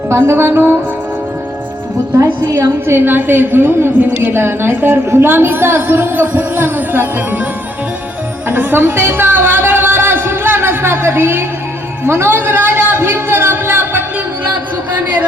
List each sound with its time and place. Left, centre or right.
0.1 s a woman's voice: right
2.1 s a woman's voice: right
2.8 s a woman's voice: right
8.4 s a sound: right